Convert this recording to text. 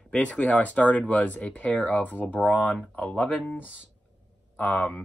Basically how I started was a pair of LeBron 11s.